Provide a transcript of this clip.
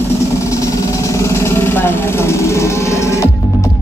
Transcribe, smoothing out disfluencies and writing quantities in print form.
Baila conmigo.